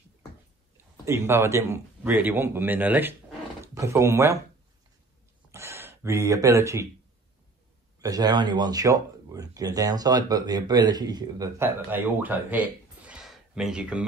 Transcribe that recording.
even though I didn't really want them in the list, perform well. The ability, as they're only one shot, was the downside, but the ability, the fact that they auto hit means you can